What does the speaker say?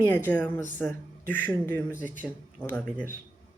Yapamayacağımızı düşündüğümüz için olabilir.